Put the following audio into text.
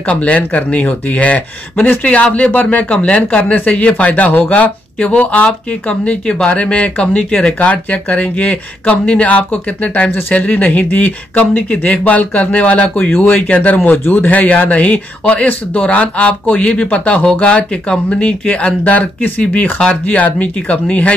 Complain करनी होती है। Ministry of labour में कंप्लेन करने से ये फ़ायदा होगा कि वो आपकी कंपनी के बारे में कंपनी के रिकॉर्ड चेक करेंगे, कंपनी ने आपको कितने टाइम से सैलरी नहीं दी, कंपनी की देखभाल करने वाला कोई यूएई के अंदर मौजूद है या नहीं। और इस दौरान आपको ये भी पता होगा कि कंपनी के अंदर किसी भी खारजी आदमी की कंपनी है।